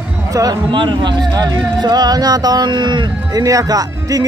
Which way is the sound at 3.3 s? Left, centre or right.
Right.